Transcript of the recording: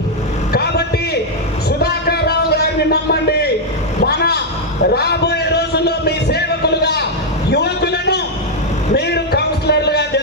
కాబట్టి సుధాకర్ రావు గారిని నమ్మండి. మన రాబోయే రోజుల్లో మీ సేవకులుగా యువకులను మీరు కౌన్సిలర్లుగా.